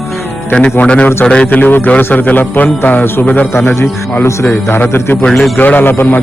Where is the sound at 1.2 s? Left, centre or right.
Left.